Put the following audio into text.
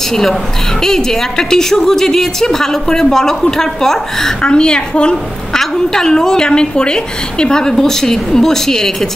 ছিল। এই যে একটা টিস্যু গুঁজে দিয়েছি, ভালো করে বলক ওঠার পর আমি এখন আগুনটা লো মিডিয়ামে করে এভাবে বসিয়ে রেখেছি।